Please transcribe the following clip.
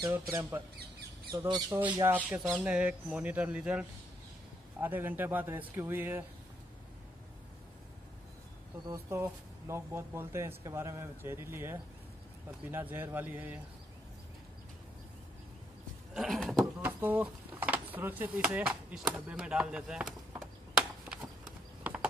और प्रेम पर। तो दोस्तों यह आपके सामने एक मॉनिटर लिजर्ड आधे घंटे बाद रेस्क्यू हुई है। तो दोस्तों लोग बहुत बोलते हैं इसके बारे में, जहरीली है, पर बिना जहर वाली है ये। तो दोस्तों सुरक्षित इसे इस डब्बे में डाल देते हैं।